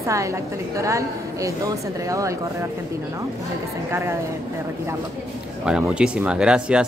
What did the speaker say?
El acto electoral, todo es entregado al Correo Argentino, ¿no? Que es el que se encarga de retirarlo. Bueno, muchísimas gracias.